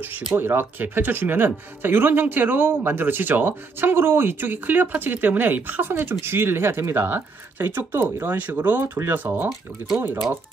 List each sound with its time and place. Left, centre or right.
0.4 s speech: right